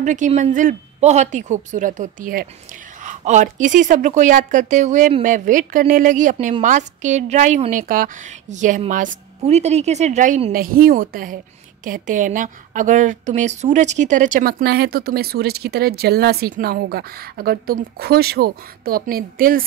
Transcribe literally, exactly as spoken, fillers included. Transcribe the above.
सब्र की मंजिल बहुत ही खूबसूरत होती है और इसी सब्र को याद करते हुए मैं वेट करने लगी अपने मास्क के ड्राई होने का। यह मास्क पूरी तरीके से ड्राई नहीं होता है। कहते हैं ना, अगर तुम्हें सूरज की तरह चमकना है तो तुम्हें सूरज की तरह जलना सीखना होगा। अगर तुम खुश हो तो अपने दिल।